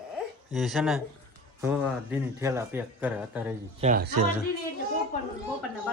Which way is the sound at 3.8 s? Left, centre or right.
Right.